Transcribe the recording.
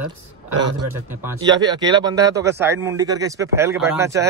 आराम से बैठ सकते हैं 5। या फिर अकेला बंदा है तो अगर साइड मुंडी करके इस पे फैल के बैठना चाहे।